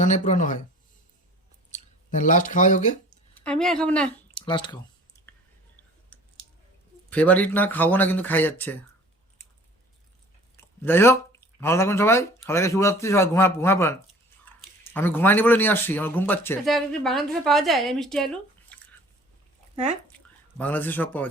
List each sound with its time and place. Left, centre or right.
0.0 s speech: left
1.7 s speech: left
3.3 s speech: centre
4.4 s speech: centre
7.1 s speech: centre
10.6 s speech: centre
19.7 s speech: right
20.1 s a sound: centre